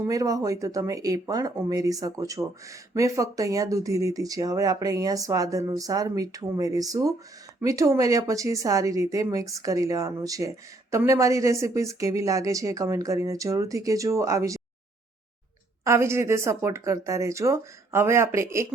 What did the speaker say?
ઉમેરવા હોય તો તમે એ પણ ઉમેરી શકો છો. મેં ફક્ત અહીંયા દૂધી લીધી છે. હવે આપણે અહીંયા સ્વાદ અનુસાર મીઠું ઉમેરીશું. મીઠું ઉમેર્યા પછી સારી રીતે મિક્સ કરી લેવાનું છે. તમને મારી રેસિપીઝ કેવી લાગે છે કમેન્ટ કરીને જરૂરથી કહેજો. આવી જ રીતે સપોર્ટ કરતા રહેજો. હવે આપણે એક